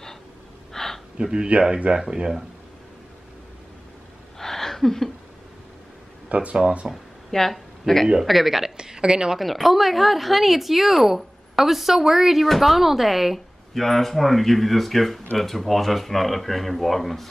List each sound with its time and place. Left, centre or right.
0.7 s a sound: centre
1.3 s a man's voice: right
1.9 s speech: right
4.4 s a sound: centre
6.2 s speech: right
7.2 s speech: centre
8.2 s speech: centre
8.7 s a sound: right
9.4 s speech: centre
13.7 s speech: centre